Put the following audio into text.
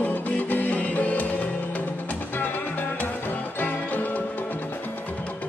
Bíbí rẹ̀.